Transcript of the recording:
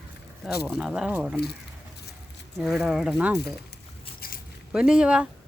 അതാ പോണം, അതാ ഓടണം. എവിടെ ഓടണം അതോ. പൊന്നിഞ്ഞ് വാ.